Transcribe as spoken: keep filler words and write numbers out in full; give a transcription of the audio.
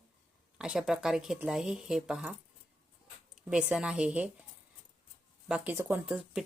अशा प्रकारे घेतलं आहे. हे पहा, बेसन आहे हे, बाकीचं कोणतंच पीठ.